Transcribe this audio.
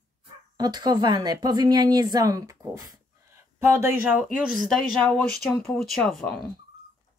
Odchowane po wymianie ząbków, już z dojrzałością płciową.